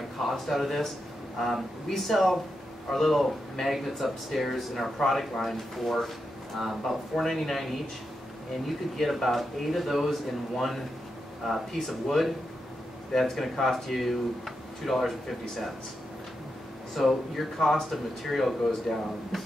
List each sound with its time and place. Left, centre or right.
0.2 s speech: centre
16.9 s speech: centre